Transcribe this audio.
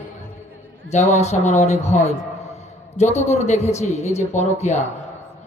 যাওয়া আসা আমার অনেক হয়, যতদূর দেখেছি এই যে পরকীয়া।